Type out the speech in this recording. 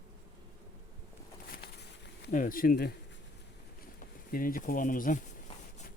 Evet, şimdi birinci kovanımızın.